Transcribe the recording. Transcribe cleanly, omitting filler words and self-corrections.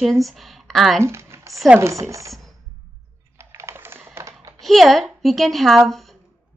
And services. Here we can have